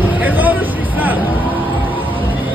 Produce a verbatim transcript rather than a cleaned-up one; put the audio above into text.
هزار و ششصد.